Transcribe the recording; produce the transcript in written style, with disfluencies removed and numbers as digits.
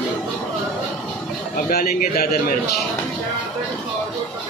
अब डालेंगे दादर मिर्च।